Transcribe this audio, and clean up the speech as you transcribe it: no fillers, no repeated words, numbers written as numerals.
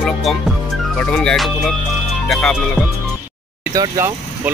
বলক ক'ম। বৰ্তমান গাড়ীটো বলক দেখা আপোনালোকক। ভিতৰত যাওঁ।